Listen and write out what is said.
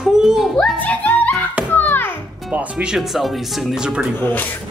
Cool. What'd you do that for? Boss, we should sell these soon. These are pretty cool.